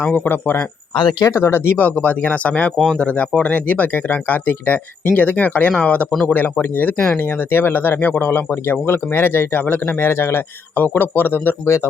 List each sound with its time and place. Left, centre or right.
0.0 s speech: left
0.3 s speech: left
2.0 s speech: left
6.2 s speech: left
10.8 s speech: left